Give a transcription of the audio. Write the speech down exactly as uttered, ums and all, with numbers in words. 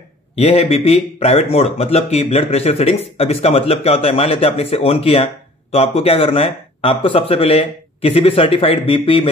ये है BP private mode, मतलब कि blood pressure settings. अब इसका मतलब क्या होता है, मान लेते हैं आपने इसे ऑन किया तो आपको क्या करना है, आपको सबसे पहले किसी भी सर्टिफाइड बीपी।